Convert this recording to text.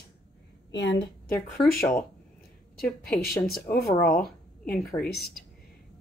And they're crucial to patients' overall increased